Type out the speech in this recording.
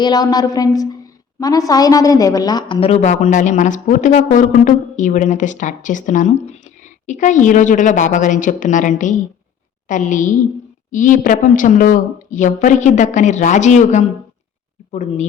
ఎలా ఉన్నారు ఫ్రెండ్స్? మన సాయినాథుని దయవల్ల అందరూ బాగుండాలని మనస్ఫూర్తిగా కోరుకుంటూ ఈ వీడియోనైతే స్టార్ట్ చేస్తున్నాను. ఇక ఈ రోజు వీడియోలో బాబాగారు ఏం చెప్తున్నారంటే, తల్లి, ఈ ప్రపంచంలో ఎవ్వరికీ దక్కని రాజయోగం ఇప్పుడు నీ